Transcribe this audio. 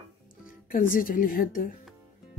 كنزيد عليه هاد.